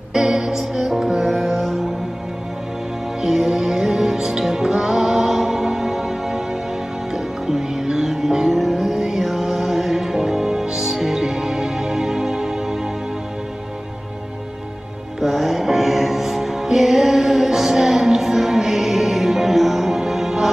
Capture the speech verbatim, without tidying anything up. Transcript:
Is the girl you used to call the Queen of New York City. But if you send for me, you know.